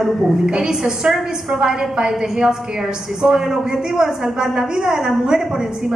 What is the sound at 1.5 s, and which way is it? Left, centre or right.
Speech, right.